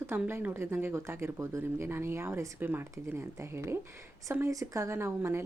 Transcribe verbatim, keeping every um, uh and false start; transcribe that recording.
ತಮ್ಲೈನ್ ನೋಡ್ತಿದ್ದಂಗೆ ಗೊತ್ತಾಗಿರ್ಬೋದು ನಿಮಗೆ ನಾನು ಯಾವ ರೆಸಿಪಿ ಮಾಡ್ತಿದ್ದೀನಿ ಅಂತ ಹೇಳಿ. ಸಮಯ ಸಿಕ್ಕಾಗ ನಾವು ಮನೇಲಿ.